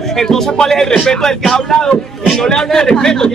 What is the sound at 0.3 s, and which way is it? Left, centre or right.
A man's voice, centre.